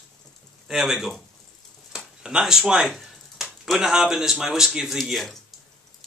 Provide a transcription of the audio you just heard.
There we go. And that is why Bunnahabhain is my whisky of the year.